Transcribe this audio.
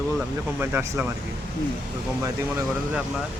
বললাম যে কোম্পানিতে আসছিলাম আর কি। ওই কোম্পানিতে মনে করেন যে আপনার।